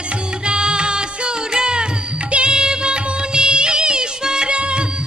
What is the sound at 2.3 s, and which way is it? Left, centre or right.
Music of bollywood, right.